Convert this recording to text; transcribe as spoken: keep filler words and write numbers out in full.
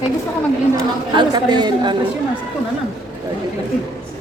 Kaya gusto ko mag-blender ng Alcatel, ano. Presyo na, ito na lang.